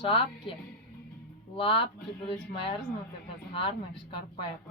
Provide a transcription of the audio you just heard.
Шапки, лапки будуть мерзнути без гарних шкарпеток.